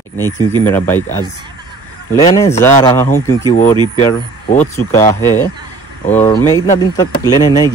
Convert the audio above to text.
नहीं, क्योंकि मेरा बाइक आज लेने जा रहा हूँ, क्योंकि वो रिपेयर हो चुका है और मैं इतना दिन तक लेने नहीं।